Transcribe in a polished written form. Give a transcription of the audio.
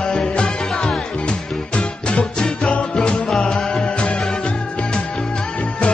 Won't you compromise?